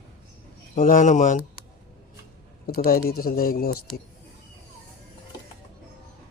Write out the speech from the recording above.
Wala naman. Punta tayo dito sa diagnostic.